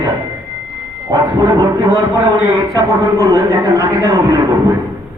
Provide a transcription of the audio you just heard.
অক্সফোর্ডে ভর্তি হওয়ার পরে উনি ইচ্ছা পোষণ করলেন যে একটা নাটিকায় অভিনয় করবে।